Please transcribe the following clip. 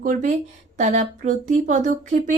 করবে, তারা প্রতি পদক্ষেপে।